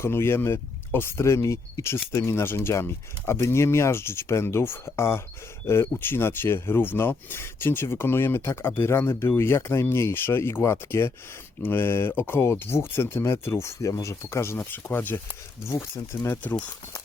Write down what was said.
Wykonujemy ostrymi i czystymi narzędziami, aby nie miażdżyć pędów, a ucinać je równo. Cięcie wykonujemy tak, aby rany były jak najmniejsze i gładkie, około 2 cm. Ja może pokażę na przykładzie 2 cm.